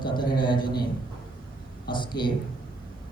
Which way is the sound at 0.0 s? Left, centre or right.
Centre.